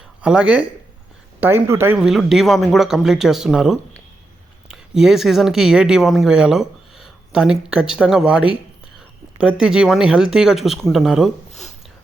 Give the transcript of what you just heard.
అలాగే time to time వీళ్ళు deworming కూడా కంప్లీట్ చేస్తున్నారు. ఏ సీజన్కి ఏ డీవార్మింగ్ వేయాలో దాన్ని ఖచ్చితంగా వాడి ప్రతి జీవాన్ని హెల్తీగా చూసుకుంటున్నారు.